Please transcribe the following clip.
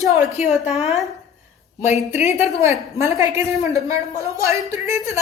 ओळखी होतात, मैत्रिणी तर तुम्हाला, मला काही काही जण म्हणतात, मॅडम, मला मैत्रिणीच.